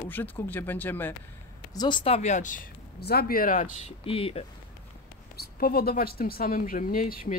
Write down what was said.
Użytku, gdzie będziemy zostawiać, zabierać i spowodować tym samym, że mniej śmieci.